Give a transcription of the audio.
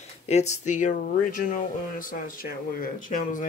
It's the original Unisize channel. Look at that. Channel doesn't